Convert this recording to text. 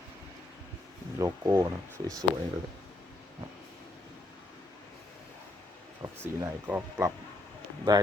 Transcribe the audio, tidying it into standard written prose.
โลโก้นะสวยๆเลย ปรับสีไหนก็ปรับ ได้